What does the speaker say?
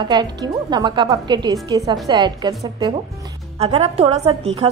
Add की हूँ। नमक आप आपके टेस्ट के हिसाब से ऐड कर सकते हो। अगर आप थोड़ा सा तीखा